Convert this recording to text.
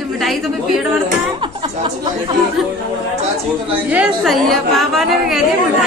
मिठाई तो पेट भरता है। ये सही है, पापा ने भी कह दिया।